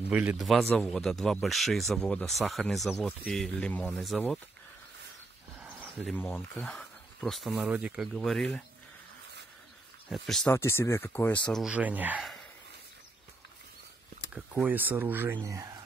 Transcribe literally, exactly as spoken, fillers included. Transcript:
Были два завода, два большие завода, сахарный завод и лимонный завод. Лимонка, в простонародье, как говорили. Представьте себе, какое сооружение. Какое сооружение.